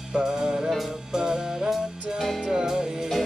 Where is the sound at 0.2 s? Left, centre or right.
Centre.